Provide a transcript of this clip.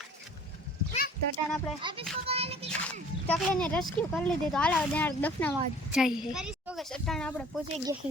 તો અટાણ આપણે ચકલીને રેસ્ક્યુ કરી લીધી, તો હાલો ત્યાં દફનાવા જઈએ. તો કે અટાણે આપણે પહોંચી ગયા.